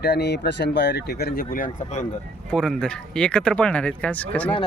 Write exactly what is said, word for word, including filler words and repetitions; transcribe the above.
आणि प्रशांत बाहेर करंजे फुले यांचा पुरंदर. पुरंदर. एकत्र पळणार आहेत का आज? कसं? नाही.